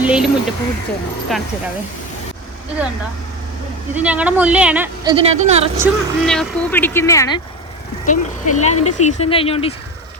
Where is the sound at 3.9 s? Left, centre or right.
Centre.